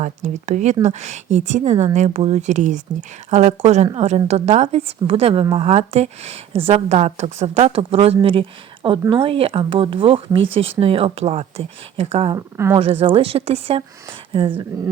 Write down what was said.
Відповідно, і ціни на них будуть різні. Але кожен орендодавець буде вимагати завдаток в розмірі одної або двохмісячної оплати, яка може залишитися.